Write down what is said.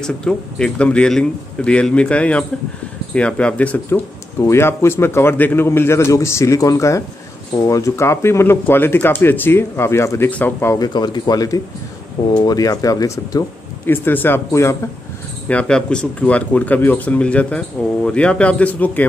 सकते हो, एकदम रियलमी का है। यहाँ पे आप देख सकते हो। तो ये आपको इसमें कवर देखने को मिल जाता है जो कि सिलिकॉन का है और जो काफ़ी मतलब क्वालिटी काफ़ी अच्छी है। आप यहाँ पे देख पाओगे कवर की क्वालिटी। और यहाँ पे आप देख सकते हो इस तरह से आपको यहाँ पे आपको इसको QR code का भी ऑप्शन मिल जाता है। और यहाँ पे आप देख सकते हो।